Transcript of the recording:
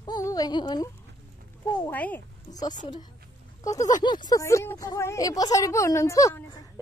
को है? ससुर। कस्तो जानु ससुर? ए, पछाडि पो हुनुहुन्छ।